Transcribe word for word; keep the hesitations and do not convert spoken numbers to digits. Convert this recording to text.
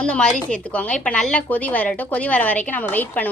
அந்த மாதிரி சேர்த்துக்கோங்க. இப்போ நல்லா கொதி வரட்டும். கொதி வர வரைக்கும் நம்ம வெயிட் பண்ணுவோம்.